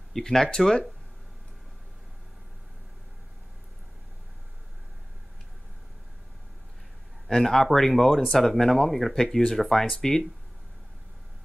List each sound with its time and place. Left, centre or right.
0.1 s speech: centre
7.2 s speech: centre